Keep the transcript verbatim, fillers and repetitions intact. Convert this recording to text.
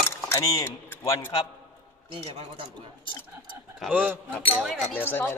อันนี้วันครับ นี่จะบ้านเขาทำตัว เออ ขับเร็วขับเร็วใช่ไหม